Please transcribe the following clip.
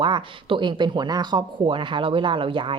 ว่าตัวเองเป็นหัวหน้าครอบครัวนะคะแล้วเวลาเราย้าย